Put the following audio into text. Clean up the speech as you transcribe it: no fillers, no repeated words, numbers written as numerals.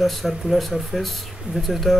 The circular surface, which is the